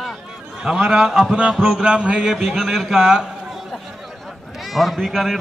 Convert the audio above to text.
हमारा अपना प्रोग्राम है ये बीकानेर का, और बीकानेर।